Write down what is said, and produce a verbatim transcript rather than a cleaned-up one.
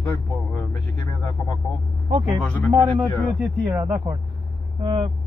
Po, me që kemi edhe akoma kohë. Okej, marrim edhe pyetje tjera, dakor. Ë.